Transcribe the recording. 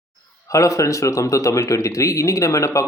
Hello friends, welcome to Tamil 23. இன்றைக்கி நம்ம என்ன பார்க்க